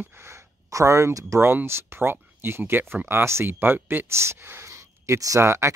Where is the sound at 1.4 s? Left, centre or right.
Right.